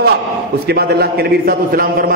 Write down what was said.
उसके बाद अल्लाह के नबी सल्लल्लाहु अलैहि वसल्लम।